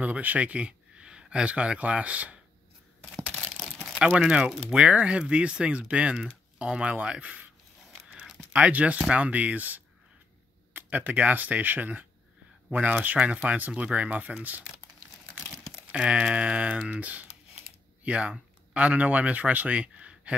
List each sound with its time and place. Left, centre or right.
0.0 s speech: right
4.3 s speech: centre
8.2 s a sound: centre
8.5 s speech: right
15.9 s speech: centre